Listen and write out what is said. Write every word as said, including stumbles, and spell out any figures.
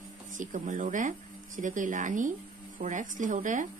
ꯁꯤ ꯀꯃꯟ ꯂꯧꯔꯦ. ꯁꯤꯗ ꯀꯩ ꯂꯥꯛꯑꯅꯤ? ꯐꯣꯔ ꯑꯦꯛꯁ ꯂꯩꯍꯧꯔꯦ.